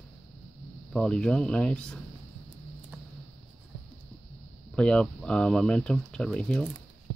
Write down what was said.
Polydrunk, nice. Play off Momentum, Tyriek Hill.